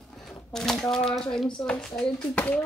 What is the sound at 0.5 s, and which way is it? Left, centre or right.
Speech, centre.